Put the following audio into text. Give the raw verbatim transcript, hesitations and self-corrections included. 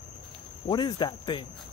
What is that thing?